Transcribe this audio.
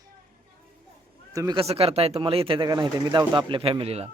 तुम्ही कसं करताय, तुम्हाला येते का नाही ते मी दावतो आपल्या फॅमिलीला.